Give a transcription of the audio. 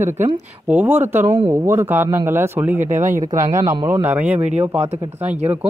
இருக்குது. ஒவ்வொருத்தரும் ஒவ்வொரு காரணங்களை சொல்லிக்கிட்டே தான் இருக்கிறாங்க. நம்மளும் நிறைய வீடியோ பார்த்துக்கிட்டு தான் இருக்கோம்.